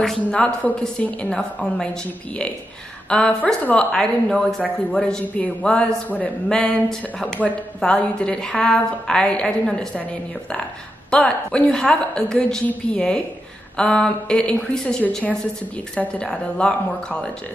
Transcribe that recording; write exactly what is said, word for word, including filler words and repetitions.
Was not focusing enough on my G P A. Uh, first of all, I didn't know exactly what a G P A was, what it meant, what value did it have. I, I didn't understand any of that. But when you have a good G P A, um, it increases your chances to be accepted at a lot more colleges.